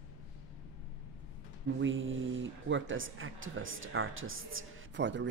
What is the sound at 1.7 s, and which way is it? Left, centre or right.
Speech, right.